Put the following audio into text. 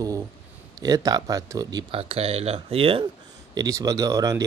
Ya, tak patut dipakai lah, ya. Jadi sebagai orang